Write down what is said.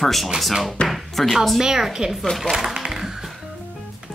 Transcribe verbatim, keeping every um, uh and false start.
Personally, so forgive us. American football.